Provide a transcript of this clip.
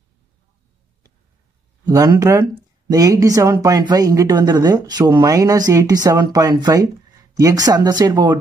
100, இந்த 87.5 இங்கிட்டு வந்துடுது. So minus 87.5 X அந்த சைடு போக.